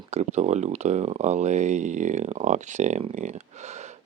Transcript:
криптовалютою, але й акціями.